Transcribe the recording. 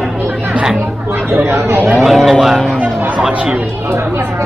แข่ง เปิดตัว ซอสชิล